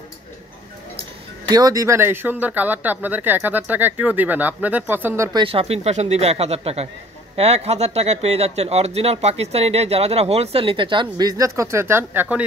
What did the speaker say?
কেউ দিবে না এই সুন্দর কালারটা আপনাদেরকে 1000 টাকায়, কেউ দিবে না। আপনাদের পছন্দের পেয়ে শাফিন ফ্যাশন দিবে 1000 টাকায়। 1000 টাকায় পেয়ে যাচ্ছেন অরিজিনাল পাকিস্তানি ড্রেস। যারা যারা হোলসেল নিতে চান, বিজনেস করতে চান, এখনই।